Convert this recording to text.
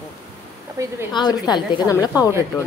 അപ്പോൾ ഇത് ആ ഒരു സ്ഥലത്തേക്ക് നമ്മൾ പൗഡർ ഇട്ട് കൊടുക്കും.